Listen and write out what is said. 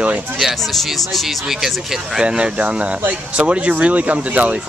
Yeah, so she's weak as a kitten right Been there, done that. So what did you really come to Delhi for?